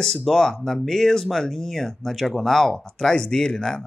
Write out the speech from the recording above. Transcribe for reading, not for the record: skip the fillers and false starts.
Esse dó, na mesma linha, na diagonal, atrás dele, né?